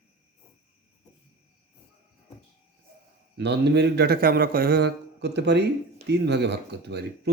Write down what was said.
নন numeric ডাটাকে আমরা কয় ভাগে ভাগ করতে পারি? তিন ভাগে ভাগ করতে পারি।